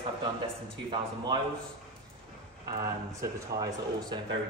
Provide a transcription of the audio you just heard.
I've done less than 2,000 miles, and so the tyres are also in very